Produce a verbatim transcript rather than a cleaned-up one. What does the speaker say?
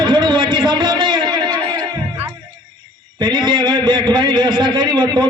થોડું વાંચી સાંભળો ને. પેલી બે બેઠવાની વ્યવસ્થા કરી હોત તો.